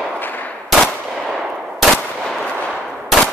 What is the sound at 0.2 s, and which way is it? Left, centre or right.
Gunshot, left.